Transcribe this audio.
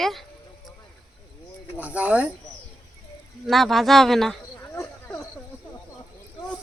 ভাজা হয়? না, ভাজা হবে না।